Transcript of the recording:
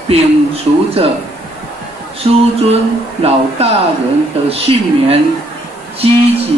秉持着师尊老大人的信念，积极。